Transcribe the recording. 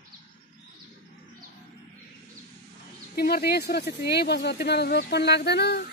तिमीहरू त यहीँ सुरक्षित यहीँ बस्छ, तिमीहरू रोग पनि लाग्दैन।